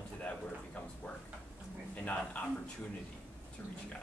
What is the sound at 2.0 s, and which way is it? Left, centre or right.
Speech, centre.